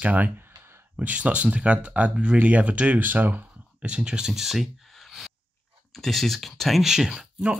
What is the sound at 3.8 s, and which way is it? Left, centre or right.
Speech, right.